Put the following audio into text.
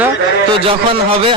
তো যখন হবে।